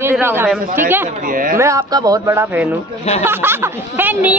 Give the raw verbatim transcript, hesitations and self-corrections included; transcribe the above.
दे रहा हूँ मैम। ठीक है, मैं आपका बहुत बड़ा फैन हूँ। फैन नहीं।